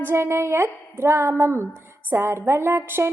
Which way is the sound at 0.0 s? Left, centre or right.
Right.